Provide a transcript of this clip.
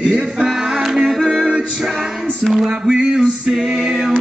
If I never try, so I will stay.